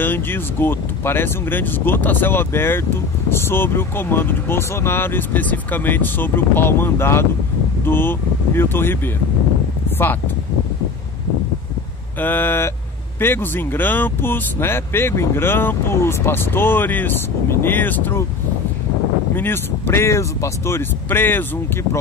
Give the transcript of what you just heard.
Grande esgoto. Parece um grande esgoto a céu aberto sobre o comando de Bolsonaro, especificamente sobre o pau mandado do Milton Ribeiro. Fato. Pegos em grampos, né? Pego em grampos, pastores, o ministro preso, pastores presos, um que